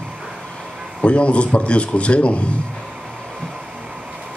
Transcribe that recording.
Hoy llevamos dos partidos con cero.